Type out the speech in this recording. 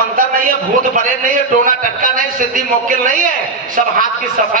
मंत्र नहीं है, भूत परेत नहीं है, टोना टटका नहीं, सिद्धि मुक्किल नहीं है, सब हाथ की सफाई।